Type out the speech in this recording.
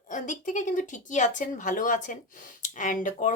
দিক থেকে কিন্তু ঠিকই আছেন, ভালো আছেন। অ্যান্ড